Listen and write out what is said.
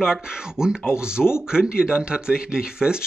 Und auch so könnt ihr dann tatsächlich feststellen,